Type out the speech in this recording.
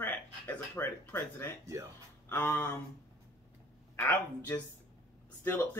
Pratt as a president. Yeah. I'm just still upset.